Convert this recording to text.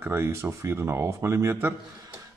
Kry hierso 4.5 mm.